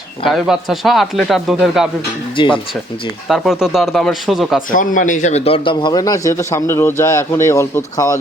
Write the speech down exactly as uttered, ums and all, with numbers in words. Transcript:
গাভী বাচ্চা সহ আট লিটার দুধের গাভী জি, পাচ্ছে। জি। তারপর তো দরদামের সুযোগ আছে। সম্মান হিসাবে দরদাম হবে না, যেহেতু সামনে রোজা, এখন এই অল্প খাওয়া।